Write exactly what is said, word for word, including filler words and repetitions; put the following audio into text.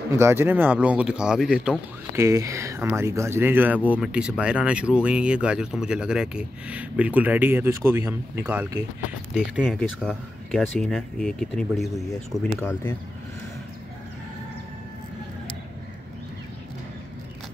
गाजरें मैं आप लोगों को दिखा भी देता हूँ कि हमारी गाजरें जो है वो मिट्टी से बाहर आना शुरू हो गई हैं। ये गाजर तो मुझे लग रहा है कि बिल्कुल रेडी है, तो इसको भी हम निकाल के देखते हैं कि इसका क्या सीन है, ये कितनी बड़ी हुई है, इसको भी निकालते हैं।